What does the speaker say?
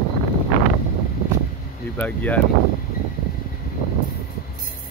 Di bagian.